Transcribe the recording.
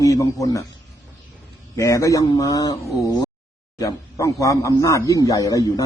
มีบางคนน่ะ แก่ก็ยังมาโอ้ จะต้องความอำนาจยิ่งใหญ่อะไรอยู่นั่น